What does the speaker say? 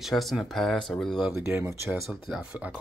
Chess in the past, I really love the game of chess. I